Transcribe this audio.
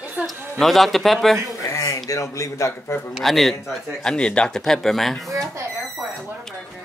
No Dr. Pepper? Dang, they don't believe in Dr. Pepper, man. I need a Dr. Pepper, man. We were at the airport at Whataburger.